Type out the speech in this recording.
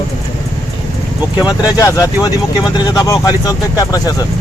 मुख्यमंत्र्याच्या, जातीवादी मुख्यमंत्र्याच्या दबावाखाली चालतंय काय प्रशासन?